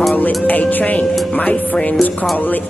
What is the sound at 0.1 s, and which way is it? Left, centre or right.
Music, left.